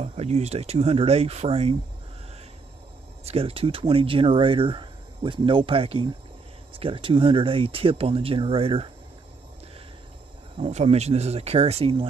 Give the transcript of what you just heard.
I used a 200A frame. It's got a 220 generator with no packing. It's got a 200A tip on the generator. I don't know if I mentioned this is a kerosene.